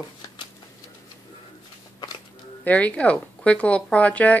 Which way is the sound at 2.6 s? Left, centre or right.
Centre.